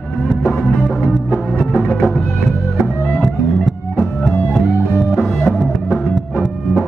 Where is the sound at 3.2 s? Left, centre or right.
Centre.